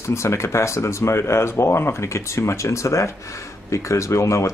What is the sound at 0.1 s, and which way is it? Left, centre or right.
Speech, left.